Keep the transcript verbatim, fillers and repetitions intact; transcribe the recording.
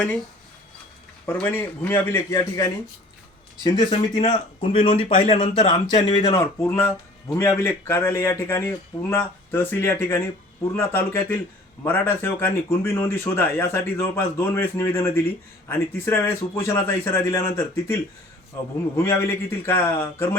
परभणी परभणी भूमी अभिलेख या ठिकाणी शिंदे समितीनं कुणबी नोंदी पाहिल्यानंतर आमच्या निवेदनावर पूर्णा भूमी अभिलेख कार्यालय या ठिकाणी, पूर्णा तहसील या ठिकाणी, पूर्णा तालुक्यातील मराठा सेवकांनी कुणबी नोंदी शोधा यासाठी जवळपास दोन वेळेस निवेदनं दिली आणि तिसऱ्या वेळेस उपोषणाचा इशारा दिल्यानंतर तेथील अ, भूमी भूमी अभिलेख येथील का कर्म.